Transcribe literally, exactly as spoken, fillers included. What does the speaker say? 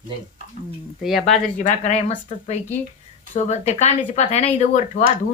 नाही. हम्म, तर या बाजरीची भाकर आहे मस्तच पैकी. सोबत ते कांद्याची पात आहे ना, इथं वर ठेवा धुवून.